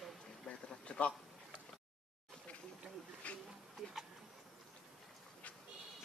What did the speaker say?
បែរទៅចក។